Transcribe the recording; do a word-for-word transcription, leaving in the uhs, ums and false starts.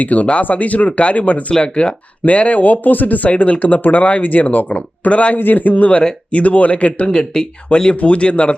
ക്കുന്നുണ്ട്. ആ സതീശനൊരു കാര്യം മനസ്സിലാക്കുക, നേരെ ഓപ്പോസിറ്റ് സൈഡ് നിൽക്കുന്ന പിണറായി വിജയനെ നോക്കണം. പിണറായി വിജയൻ ഇന്ന് വരെ ഇതുപോലെ കെട്ടും കെട്ടി വലിയ പൂജയും നടത്തി.